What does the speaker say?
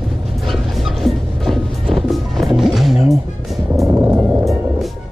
Okay, now.